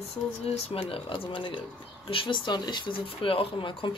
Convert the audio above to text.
So süß. Meine Geschwister und ich, wir sind früher auch immer komplett.